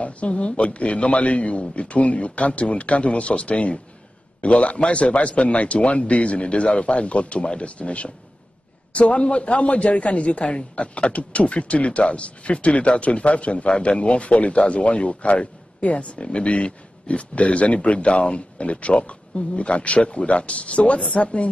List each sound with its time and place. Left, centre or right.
0.0 s a man's voice: left